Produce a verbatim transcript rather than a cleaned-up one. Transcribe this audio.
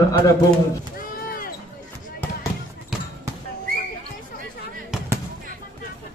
Ada Bung.